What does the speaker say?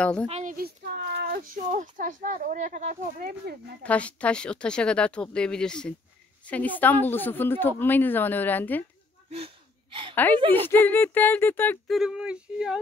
Alın. Hani biz ta şu taş var, oraya kadar toplayabiliriz mesela. O taşa kadar toplayabilirsin. Sen İstanbullusun. Fındık toplamayı ne zaman öğrendin? Ay dişlerine tel de taktırmış ya.